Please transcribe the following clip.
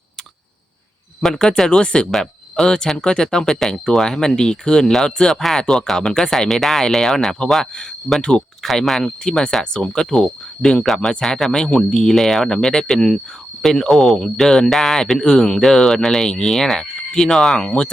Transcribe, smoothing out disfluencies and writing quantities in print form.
มันก็จะรู้สึกแบบ เออ ฉันก็จะต้องไปแต่งตัวให้มันดีขึ้น แล้วเสื้อผ้าตัวเก่ามันก็ใส่ไม่ได้แล้วนะ เพราะว่ามันถูกไขมันที่มันสะสมก็ถูกดึงกลับมาใช้ ทำให้หุ่นดีแล้วนะ ไม่ได้เป็นโอ่งเดินได้ เป็นอึ่งเดินอะไรอย่างเงี้ยนะ พี่น้องหมู่